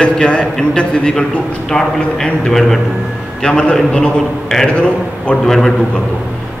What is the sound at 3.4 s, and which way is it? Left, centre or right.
A man's voice, centre.